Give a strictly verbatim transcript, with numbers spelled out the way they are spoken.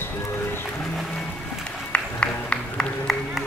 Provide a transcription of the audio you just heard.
Was.